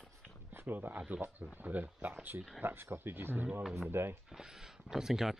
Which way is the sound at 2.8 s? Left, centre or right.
Right.